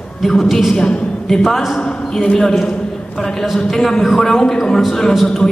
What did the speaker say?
De justicia, de paz y de gloria, para que la sostengas mejor aún que como nosotros la sostuvimos.